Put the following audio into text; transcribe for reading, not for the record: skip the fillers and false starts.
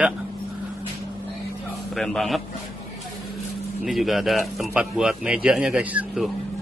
Keren banget. Ini juga ada tempat buat mejanya guys, tuh.